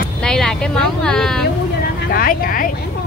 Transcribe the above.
Đây là cái món Cải.